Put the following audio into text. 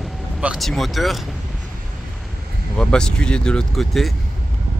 Partie moteur, on va basculer de l'autre côté.